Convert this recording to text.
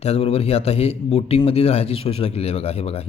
त्याचबरोबर हे आता हे बोटिंगमध्ये राहायची सोयसुद्धा केलेली आहे बघा. हे बघा.